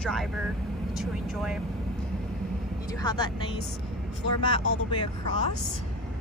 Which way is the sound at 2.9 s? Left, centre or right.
Centre.